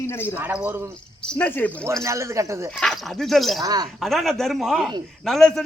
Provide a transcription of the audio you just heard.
நினைக்கிறேன். அட ஒரு என்ன செய்ய போற? ஒரு நல்லது கெட்டது. அது சொல்ல, அதான் தர்மம். நல்ல.